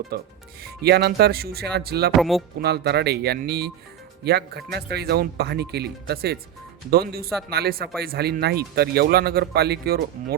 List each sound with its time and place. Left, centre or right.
0.1 s speech: right
2.1 s speech: centre
2.6 s speech: right